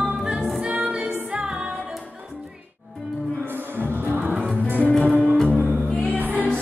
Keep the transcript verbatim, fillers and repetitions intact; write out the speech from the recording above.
On the sunny side of the street.